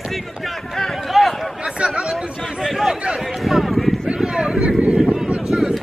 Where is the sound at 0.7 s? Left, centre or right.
Centre.